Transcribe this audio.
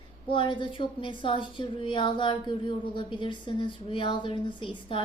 Bu arada çok mesajcı rüyalar görüyor olabilirsiniz. Rüyalarınızı ister